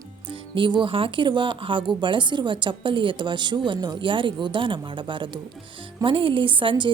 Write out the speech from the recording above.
ನೀವು ಹಾಕಿರುವ ಹಾಗೂ ಬಳಸಿರುವ ಚಪ್ಪಲಿ ಅಥವಾ ಶೂವನ್ನು ಯಾರಿಗೂ ದಾನ ಮಾಡಬಾರದು. ಮನೆಯಲ್ಲಿ ಸಂಜೆ.